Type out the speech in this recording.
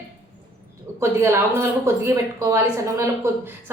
కొద్దిగా లావున్న వాళ్ళకు కొద్దిగా పెట్టుకోవాలి, సన్నగా వాళ్ళకు.